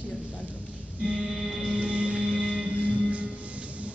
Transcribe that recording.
Danke.